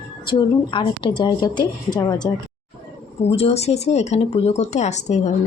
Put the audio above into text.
চলুন আরেকটা জায়গাতে যাওয়া যাক। পুজো শেষে এখানে পুজো করতে আসতেই হয় না।